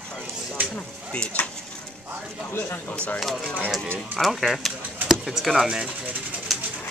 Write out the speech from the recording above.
Son of a bitch. Oh, sorry. Yeah, dude. I don't care. It's good on there.